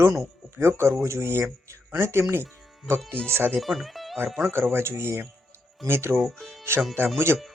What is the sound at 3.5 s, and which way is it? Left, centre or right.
Speech, centre.